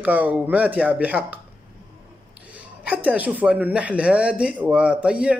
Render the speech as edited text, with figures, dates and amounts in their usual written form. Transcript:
وماتعة بحق. حتى أشوف أن النحل هادئ وطيع.